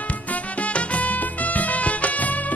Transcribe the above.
(no speech)